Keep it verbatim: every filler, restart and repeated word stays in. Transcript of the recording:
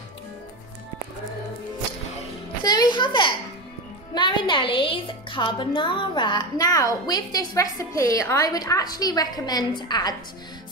So there we have it, Marinelli's carbonara. Now, with this recipe, I would actually recommend to add